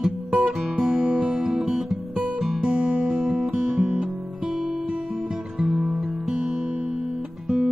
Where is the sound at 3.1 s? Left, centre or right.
Centre.